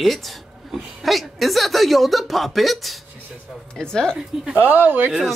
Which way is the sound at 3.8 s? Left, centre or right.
Centre.